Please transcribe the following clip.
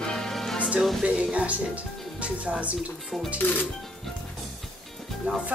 Still being at it in 2014. And our